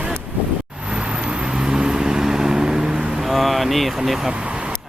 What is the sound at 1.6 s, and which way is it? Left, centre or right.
Vehicle, centre.